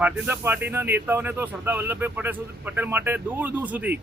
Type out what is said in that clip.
ભારતીય જનતા પાર્ટીના નેતાઓને તો સરદાર વલ્લભભાઈ પટેલ માટે દૂર દૂર સુધી.